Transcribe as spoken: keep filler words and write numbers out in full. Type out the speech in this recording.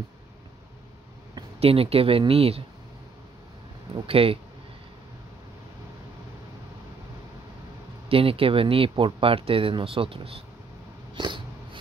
Tiene que venir, ok. Tiene que venir por parte de nosotros.